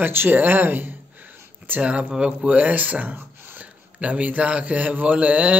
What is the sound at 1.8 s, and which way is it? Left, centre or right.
Speech, right.